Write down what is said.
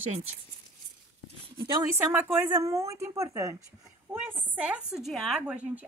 Gente? Então, isso é uma coisa muito importante. O excesso de água, gente,